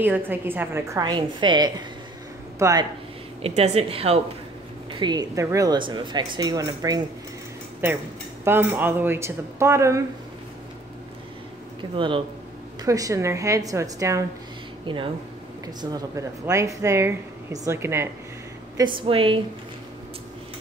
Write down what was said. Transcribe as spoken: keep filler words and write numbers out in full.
He looks like he's having a crying fit, but it doesn't help create the realism effect. So you want to bring their bum all the way to the bottom, give a little push in their head so it's down, you know, gives a little bit of life there. He's looking at this way.